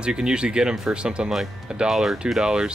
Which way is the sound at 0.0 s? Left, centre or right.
Centre.